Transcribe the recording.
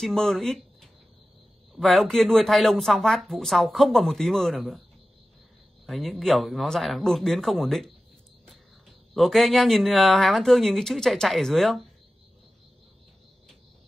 Chim mơ nó ít. Và ông kia nuôi thay lông xong phát vụ sau không còn một tí mơ nào nữa. Đấy, những kiểu nó dạy là đột biến không ổn định. Rồi ok anh em nhìn Hà Văn Thương nhìn cái chữ chạy chạy ở dưới không?